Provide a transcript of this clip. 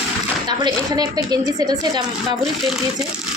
তারপরে এখানে একটা গেঞ্জি সেট আছে, এটা বাবুরই ফ্রেন্ড দিয়েছে।